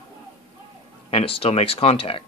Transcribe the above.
And it still makes contact.